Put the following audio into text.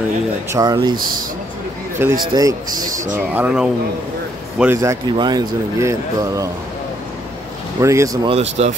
You got Charlie's Philly Steaks. I don't know what exactly Ryan's gonna get, but we're gonna get some other stuff.